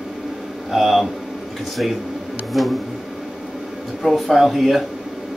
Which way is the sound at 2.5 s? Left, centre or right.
Centre.